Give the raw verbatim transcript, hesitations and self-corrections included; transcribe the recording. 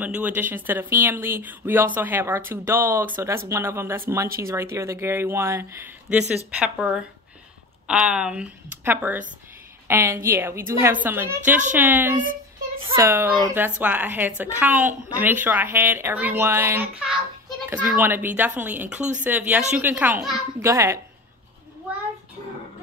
New additions to the family. We also have our two dogs. So that's one of them. That's Munchies right there, the gray one. This is Pepper, um, Peppers. And yeah, we do have some additions. So that's why I had to count and make sure I had everyone, because we want to be definitely inclusive. Yes, you can count. Go ahead. One, two,